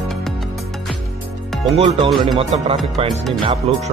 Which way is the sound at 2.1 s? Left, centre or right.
Centre.